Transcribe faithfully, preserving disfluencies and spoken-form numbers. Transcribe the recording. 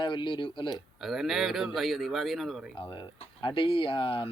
വലിയൊരു അല്ലേ? അത് തന്നെ ഒരു ദൈ- ദൈവാധീനം എന്ന് പറയും. അതെ അതെ. ആയിട്ട് ഈ ആ,